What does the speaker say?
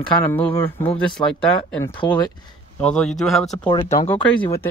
Kind of move this like that and pull it. Although you do have it supported, don't go crazy with it.